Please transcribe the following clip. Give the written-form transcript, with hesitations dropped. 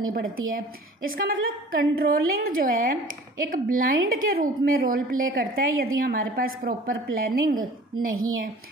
पड़ती है। इसका मतलब कंट्रोलिंग जो है एक ब्लाइंड के रूप में रोल प्ले करता है यदि हमारे पास प्रॉपर प्लानिंग नहीं है।